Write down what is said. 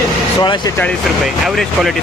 1640 रुपये average quality.